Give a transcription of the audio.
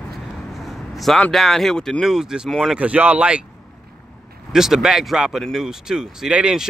So I'm down here with the news this morning because y'all like this the backdrop of the news too. See, they didn't